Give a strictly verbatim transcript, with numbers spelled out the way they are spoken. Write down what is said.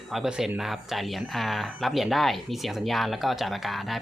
ร้อยเปอร์เซ็นต์นะครับ จ่ายเหรียญ R รับเหรียญได้ มีเสียงสัญญาณแล้วก็จ่ายปากกาได้